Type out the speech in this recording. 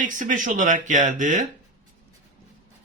Eksi 5 olarak geldi.